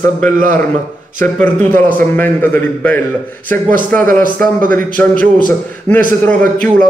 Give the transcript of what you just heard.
Sta bell'arma, s'è perduta la semmenta de li belle, s'è guastata la stampa de li cianciose, né se trova cchiù la.